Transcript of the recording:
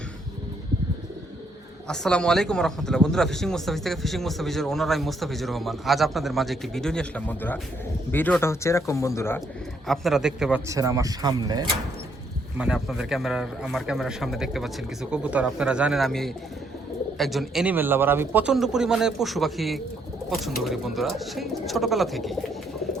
আসসালামু আলাইকুম রহমতুল্লাহ বন্ধুরা, ফিশিং মুস্তাফিজ থেকে ফিশিং মুস্তাফিজের ওনার আমি মুস্তাফিজুর রহমান। আজ আপনাদের মাঝে একটি ভিডিও নিয়ে আসলাম বন্ধুরা। ভিডিওটা হচ্ছে এরকম বন্ধুরা, আপনারা দেখতে পাচ্ছেন আমার সামনে, মানে আপনাদের আমার ক্যামেরার সামনে দেখতে পাচ্ছেন কিছু কবুতর। আপনারা জানেন আমি একজন এনিমেল লাভার, আমি প্রচণ্ড পরিমাণে পশু পাখি পছন্দ করি বন্ধুরা, সেই ছোটোবেলা থেকেই।